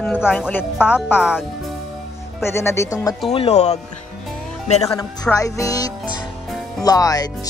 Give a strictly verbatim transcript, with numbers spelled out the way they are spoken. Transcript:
Na tayong ulit papag. Pwede na ditong matulog. Meron ka ng private lodge.